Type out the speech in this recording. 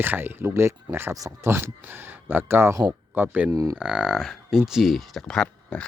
ไข่ลูกเล็กนะครับ2ต้น แล้วก็ 6 ก็เป็น ลิ้นจี่จักรพรรดินะ